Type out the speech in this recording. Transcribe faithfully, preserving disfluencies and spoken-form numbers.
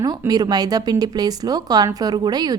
మీరు మైదా పిండి ప్లేస్లో కార్న్ఫ్లోర్ కూడా యూజ్.